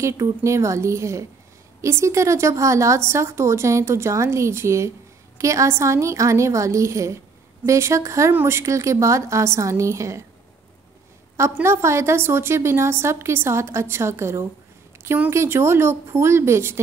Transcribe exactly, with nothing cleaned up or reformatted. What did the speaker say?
कि टूटने वाली है। इसी तरह जब हालात सख्त हो जाएं तो जान लीजिए कि आसानी आने वाली है। बेशक हर मुश्किल के बाद आसानी है। अपना फ़ायदा सोचे बिना सबके साथ अच्छा करो, क्योंकि जो लोग फूल बेचते।